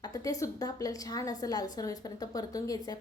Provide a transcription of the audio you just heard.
आता ते सुद्धा आपल्याला छान असं लालसर होईपर्यंत परतून घ्यायचं आहे.